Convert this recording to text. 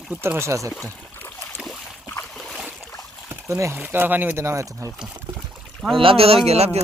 কুত্তার ভাষা আছে একটা। তো নেই, হালকা পানি মধ্যে নামাই হালকা। লাভ দিয়ে যাবি, লাভ দিয়ে।